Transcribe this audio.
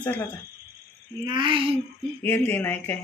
चल आता. नाही. येते नाही काय.